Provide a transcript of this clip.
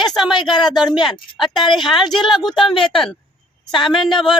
એ સમયગાળા દરમિયાન અત્યારે હાલ જે લઘુત્તમ વેતન સામાન્ય વર્ગ.